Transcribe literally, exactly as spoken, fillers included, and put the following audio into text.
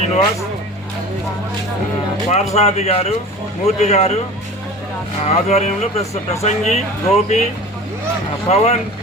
శ్రీనివాస్, పార్థసారథి గారు, మూర్తి గారు ఆధ్వర్యంలో ప్రస- ప్రసంగి, గోపి, పవన్.